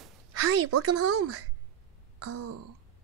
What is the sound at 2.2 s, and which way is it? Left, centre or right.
Throat clearing, right.